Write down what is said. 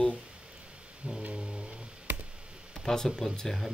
다섯 번째.